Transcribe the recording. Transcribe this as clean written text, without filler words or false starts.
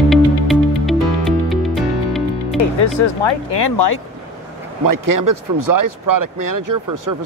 Hey, this is Mike and Mike. Mike Kambitz from Zeiss, product manager for surface